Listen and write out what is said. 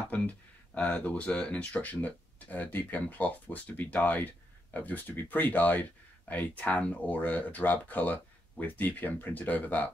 Happened. There was an instruction that DPM cloth was to be dyed, was to be pre-dyed a tan or a drab colour with DPM printed over that.